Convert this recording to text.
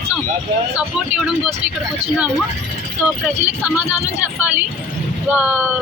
Support ఇవ్వడం కోసం ఇక్కడ కూర్చున్నాము. సో ప్రజలకు సమాధానం చెప్పాలి.